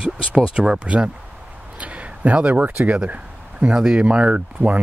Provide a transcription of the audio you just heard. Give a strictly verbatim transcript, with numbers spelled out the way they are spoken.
Supposed to represent, and how they worked together, and how they admired one another.